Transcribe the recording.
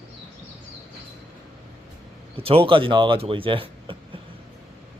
저거까지 나와가지고 이제.